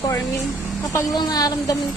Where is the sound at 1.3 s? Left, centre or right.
Left.